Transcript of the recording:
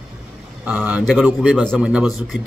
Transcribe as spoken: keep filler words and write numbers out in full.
Uh, njagala okubeebaza mwenna bazukidde.